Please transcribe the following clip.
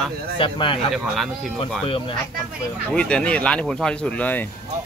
แซ่บมากครับ นี่เจ้าของร้านต้องชิมดูก่อน confirm เลยครับ confirm อุ้ยแต่นี่ร้านที่ผมชอบที่สุดเลย